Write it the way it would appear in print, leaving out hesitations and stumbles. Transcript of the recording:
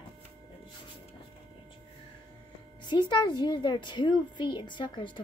Sea stars use their 2 feet and suckers to